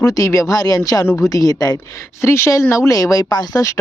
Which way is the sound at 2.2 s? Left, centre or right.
Left.